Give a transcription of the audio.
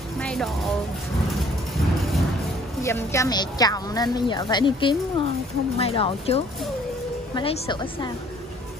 May đồ giùm cho mẹ chồng nên bây giờ phải đi kiếm thun may đồ trước mới lấy sữa sao.